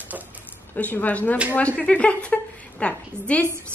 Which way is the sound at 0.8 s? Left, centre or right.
Left.